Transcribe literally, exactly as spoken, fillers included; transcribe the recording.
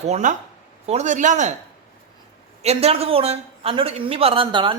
ഫോണാ phone തരില്ലാന്ന്. എന്തിനാണ് phone? എന്നോട് ഇമ്മി പറഞ്ഞ എന്താണ്?